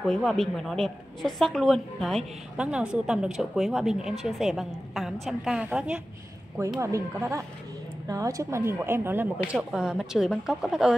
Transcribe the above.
Quế Hòa Bình mà nó đẹp xuất sắc luôn. Đấy, bác nào sưu tầm được chậu quế Hòa Bình em chia sẻ bằng 800k các bác nhé. Quế Hòa Bình các bác ạ. Đó, trước màn hình của em đó là một cái chậu mặt trời Bangkok các bác ơi.